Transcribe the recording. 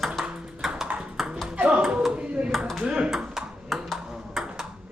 아이고.